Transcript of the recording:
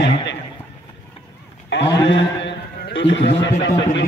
और एक rough and tough.